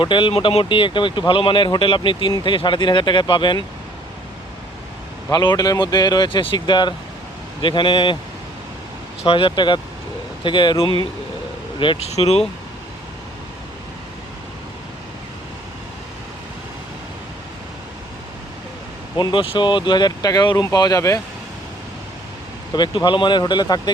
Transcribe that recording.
Hotel মোটামুটি একটু ভালো মানের হোটেল আপনি 3 থেকে 3,500 টাকায় পাবেন। ভালো হোটেলের মধ্যে রয়েছে শিকদার, যেখানে 6,000 টাকা থেকে রুম রেট শুরু। 1,500-2,000 টাকায়ও রুম পাওয়া যাবে। তবে একটু ভালো মানের হোটেলে থাকতে।